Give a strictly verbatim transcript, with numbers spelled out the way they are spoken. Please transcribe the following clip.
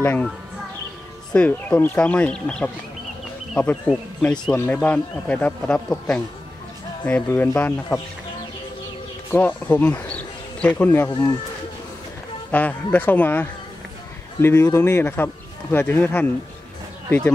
แหล่ง ซื้อต้นกล้าไม้นะครับ เอาไปปลูกในสวนในบ้านเอาไปดับประดับตกแต่ง ในบริเวณบ้านนะครับ ก็ผม เทคนเหนือผม ได้เข้ามา รีวิวตรงนี้นะครับ เพื่อจะให้ท่าน ที่จะ